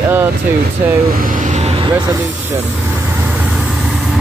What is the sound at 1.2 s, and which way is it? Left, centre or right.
Vehicle, right.